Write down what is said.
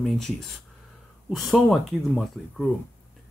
Isso. O som aqui do Motley Crue.